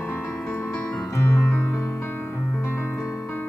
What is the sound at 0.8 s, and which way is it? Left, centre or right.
Music, centre.